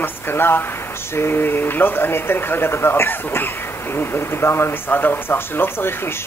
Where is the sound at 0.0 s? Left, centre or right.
Left.